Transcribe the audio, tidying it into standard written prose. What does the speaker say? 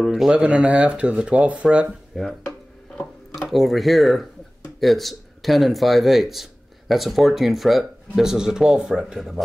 11 and a half to the 12th fret. Yeah. Over here, it's 10 and 5/8. That's a 14 fret. This is a 12 fret to the bottom.